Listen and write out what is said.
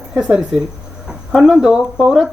ಹೆಸರಿಸಿರಿ. 11, ಪೌರತ್ವ.